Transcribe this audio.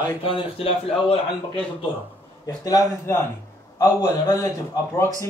هاي كان الاختلاف الأول عن بقية الطرق. الاختلاف الثاني، أول relative.